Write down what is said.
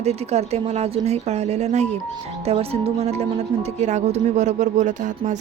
ती करते मला अजूनही कळालेलं नाही आहे. त्यावर सिंधू मनातल्या मनात म्हणते की राघव, तुम्ही बरोबर बोलत आहात. माझं.